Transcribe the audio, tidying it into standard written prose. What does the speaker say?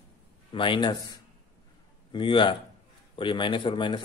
Minus mu R और ये minus और माइनस।